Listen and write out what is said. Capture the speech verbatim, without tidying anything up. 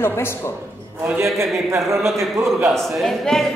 Lo pesco. Oye, que mi perro no te purgas, ¿eh? Es verdad.